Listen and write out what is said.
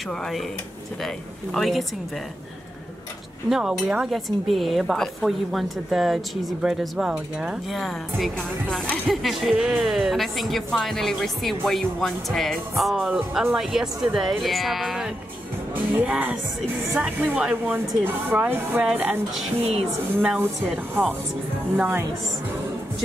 Sure are you today? Are we getting beer? No, we are getting beer, but I thought you wanted the cheesy bread as well, yeah? Yeah. Cheers. And I think you finally received what you wanted. Oh, unlike yesterday. Let's have a look. Yes, exactly what I wanted. Fried bread and cheese, melted, hot, nice.